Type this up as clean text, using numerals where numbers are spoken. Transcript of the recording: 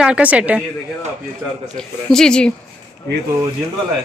4 का सेट है। ये देखिए ना आप, ये 4 का सेट पड़ा है। जी जी। ये तो जिल्द वाला है।